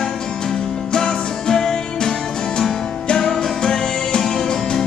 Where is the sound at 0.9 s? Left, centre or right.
Centre.